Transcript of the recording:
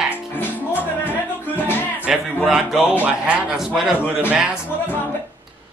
Everywhere I go, a hat, a sweater, hood, a mask.